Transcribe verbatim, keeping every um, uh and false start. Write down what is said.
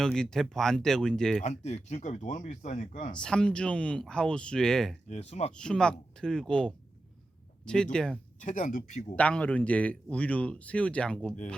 여기 대포 안 떼고 이제 안 떼요. 기름값이 너무 비싸니까. 삼중 하우스에 예, 수막 수막 틀고 최대한 최대한 눕히고 땅으로 이제 위로 세우지 않고 예.